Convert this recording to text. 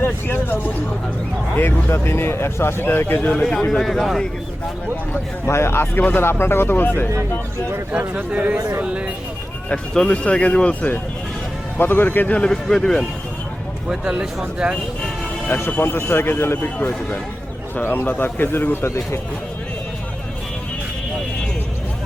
এই গুড়টা তিনি 180 টাকা কেজি হলে বিক্রি করে দেবেন। ভাই, আজকে বাজার আপনারটা কত বলছে? 130, 40। 140 টাকা কেজি বলছে। কত করে কেজি হলে বিক্রি করে দিবেন? 45, 50। 150 টাকা কেজি হলে বিক্রি করে দিবেন। আচ্ছা, আমরা তার খেজুর গুড়টা দেখি একটু।